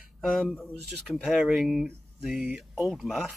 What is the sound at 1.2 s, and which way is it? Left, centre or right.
Speech, centre.